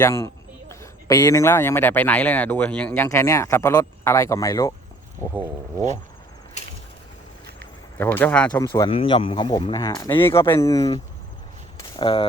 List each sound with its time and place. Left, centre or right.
0.0 s a man's voice: centre
7.9 s a man's voice: centre
8.9 s a man's voice: left